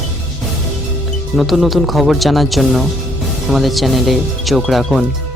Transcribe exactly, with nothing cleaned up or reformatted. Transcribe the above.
নতুন নতুন খবর জানার জন্য আমাদের চ্যানেলে চোখ রাখুন।